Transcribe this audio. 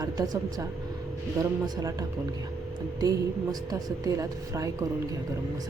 अर्धा चमचा गरम मसाला टाकून घ्या आणि तेही मस्त असं तेलात फ्राय करून घ्या गरम मसाला.